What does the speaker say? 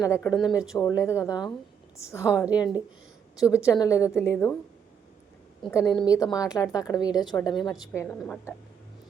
అది ఎక్కడుందో మీరు చూడలేదు కదా, సారీ అండి, చూపించానో లేదో తెలియదు. ఇంకా నేను మీతో మాట్లాడుతూ అక్కడ వీడియో చూడడమే మర్చిపోయాను అనమాట.